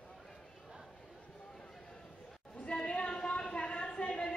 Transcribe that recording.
Vous avez encore 45 minutes.